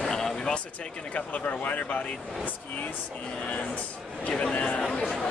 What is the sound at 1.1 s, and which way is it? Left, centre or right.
Speech, left.